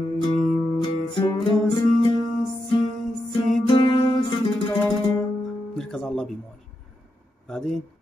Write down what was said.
مي مي سول لا سي سي سي دو سي لا. نركز على لا بيمول. بعدين.